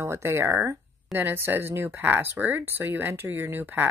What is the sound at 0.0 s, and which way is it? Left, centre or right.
Speech, right.